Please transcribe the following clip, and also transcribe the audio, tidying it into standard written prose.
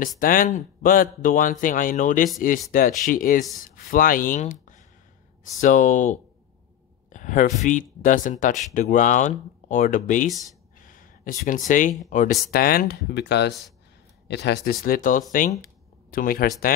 The stand, but the one thing I noticed is that she is flying, so her feet doesn't touch the ground or the base, as you can say, or the stand, because it has this little thing to make her stand.